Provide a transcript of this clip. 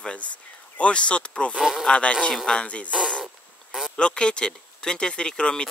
Also to provoke other chimpanzees. Located 23 km.